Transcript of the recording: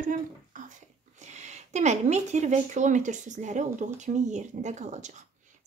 Aferin. Deməli, metr və kilometr sözləri olduğu kimi yerində qalacaq.